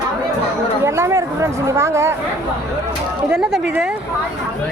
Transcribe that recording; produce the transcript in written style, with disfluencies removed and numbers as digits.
இது எல்லாமே இருக்குது ஃப்ரெண்ட்ஸ். இங்கே வாங்க. இது என்ன தம்பி இது?